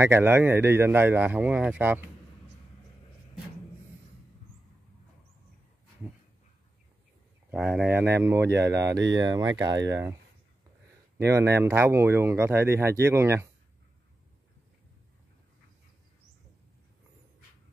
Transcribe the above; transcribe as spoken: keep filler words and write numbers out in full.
Máy cày lớn này đi lên đây là không có sao. Cày này anh em mua về là đi máy cày, nếu anh em tháo mui luôn có thể đi hai chiếc luôn nha.